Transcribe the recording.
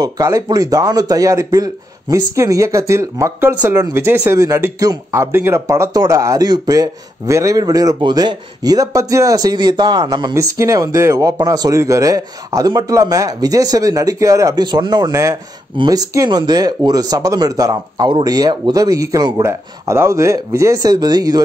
கலைப்புலி தானு தயாரிப்பில் மிஸ்கின் இயக்கத்தில் மக்கள் செல்வன் விஜய் சேதுபதி நடிக்கும் அப்படிங்கிற படத்தோட அறிவிப்பு விரைவில் வெளியிட போகுது. இதை பற்றின செய்தியை தான் நம்ம மிஸ்கினே வந்து ஓப்பனாக சொல்லியிருக்காரு. அது மட்டும் இல்லாமல் விஜய் சேதுபதி நடிக்கிறாரு அப்படின்னு சொன்ன உடனே மிஸ்கின் வந்து ஒரு சபதம் எடுத்தாராம் அவருடைய உதவி இயக்குநர் கூட. அதாவது விஜய் சேதுபதி இது